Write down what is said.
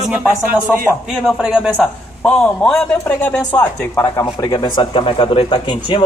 Passando na sua portinha, meu freguês abençoado. Pamonha, meu freguês abençoado. Chega para cá, meu freguês abençoado, que a mercadoria tá quentinha, meu.